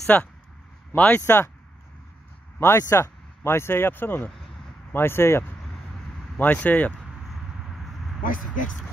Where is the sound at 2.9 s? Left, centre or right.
Left.